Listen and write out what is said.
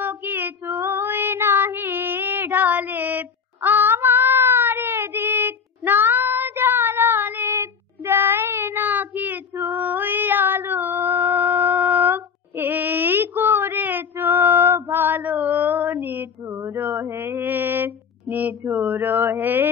কিছুই নাহি ঢালে, আমার দিক না জ্বালালে দেয় না কিছুই আলো। এই করেছ ভালো নিঠুর হে, নিঠুর হে।